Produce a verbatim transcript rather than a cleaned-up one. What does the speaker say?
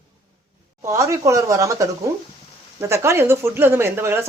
பார்வை கோளாறு வராமல் தடுக்கும். இந்த தக்காளி வந்து ஃபுட்டில் வந்து நம்ம எந்த வகையில்.